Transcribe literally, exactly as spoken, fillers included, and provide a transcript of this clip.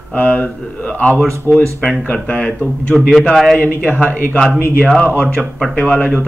Hours को spend करता है। तो जो डेटा आया, यानी कि एक आदमी गया और पट्टे वाला जो था।